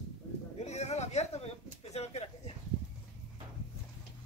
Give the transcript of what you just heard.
Yo le dije, déjala abierta, pero yo pensaba que era aquella.